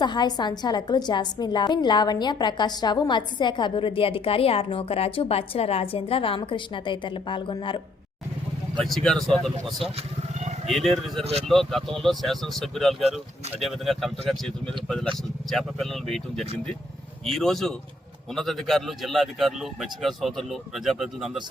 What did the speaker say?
సహాయ సంచాలకులు జాస్మిన్ లావణ్య, ప్రకాష్ రావు, మత్స్యశాఖ అభివృద్ధి అధికారి are Nookaraju, Bachchala Rajendra, Ramakrishna తదితరులు పాల్గొన్నారు. మత్స్యకార సోదరుల కోసం ఏలేరు రిజర్వేర్లో గతంలో శాసనసభ్యురాలు గారు, అదేవిధంగా కలెక్టర్ గారి చేతుల మీద 10 లక్షల చేప పిల్లలను వేయటం జరిగింది. ఈ రోజు ఉన్నతాధికారులు, జిల్లా అధికారులు, మత్స్యకార సోదరులు, ప్రజాప్రతినిధులు అందరి.